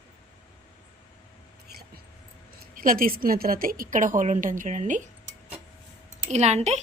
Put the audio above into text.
ఇలా తీసుకున్న తర్వాత ఇక్కడ హోల్ ఉంటుంది చూడండి. ఇలా అంటే.